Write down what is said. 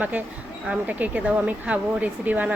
আমাকে আমটা কেটে দাও, আমি খাবো, রেসিপি বানাবো।